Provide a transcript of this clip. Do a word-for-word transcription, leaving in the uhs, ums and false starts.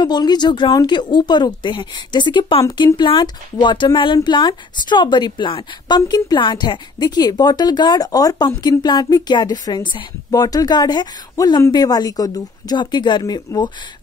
मैं बोलूंगी जो ग्राउंड के ऊपर उगते हैं, जैसे कि pumpkin plant, watermelon plant, strawberry plant. Pumpkin plant है, देखिए बॉटल गार्ड और पंपकिन प्लांट में क्या डिफरेंस है। बॉटल गार्ड है वो लंबे वाली कद्दू जो आपके घर में वो।